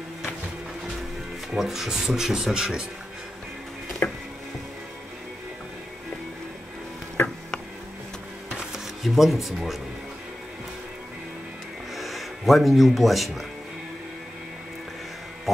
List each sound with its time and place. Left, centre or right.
1.5 s speech: centre
4.0 s a sound: left
8.5 s shuffling cards: centre
11.9 s speech: centre